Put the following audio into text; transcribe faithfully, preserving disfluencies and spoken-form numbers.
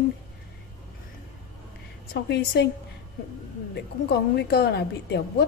Sau khi sinh cũng có nguy cơ là bị tiểu buốt.